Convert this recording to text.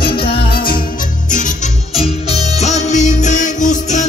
A mí me gusta.